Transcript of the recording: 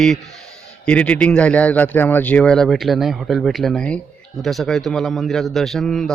Irritating झाल्या. रात्री आम्हाला जेवायला भेटलं नाही, हॉटेल भेटलं नाही. उद्या सकाळी तुम्हाला मंदिराचं दर्शन.